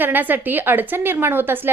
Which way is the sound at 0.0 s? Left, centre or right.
Right.